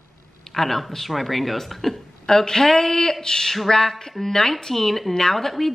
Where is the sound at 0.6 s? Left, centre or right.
Centre.